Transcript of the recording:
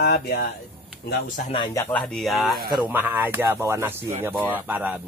Biar nggak usah nanjak lah dia, ke rumah aja bawa nasinya, bawa parabnya.